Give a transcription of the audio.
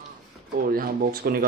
और यहाँ बॉक्स को निकाल।